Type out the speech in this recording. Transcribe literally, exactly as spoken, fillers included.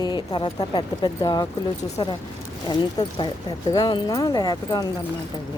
తర్వాత పెద్ద పెద్ద ఆకులు చూసారా ఎంత పెద్దగా ఉందా, లేతగా ఉందన్నమాట అది.